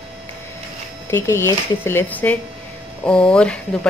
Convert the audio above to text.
ठीक है, ये इसकी स्लीव्स है और दुपट्टा।